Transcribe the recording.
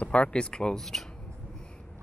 The park is closed.